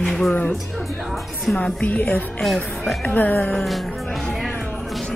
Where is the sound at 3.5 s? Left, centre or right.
Centre.